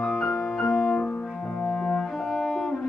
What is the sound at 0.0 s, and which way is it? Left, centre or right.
Music, centre.